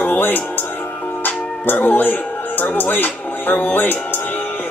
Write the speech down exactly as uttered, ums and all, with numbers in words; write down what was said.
Purple eight, purple eight, purple eight, purple eight.